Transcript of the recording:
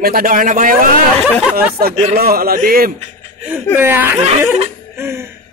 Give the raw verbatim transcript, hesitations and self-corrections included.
Minta doana bae wah. Astagfirullahaladzim. Ya.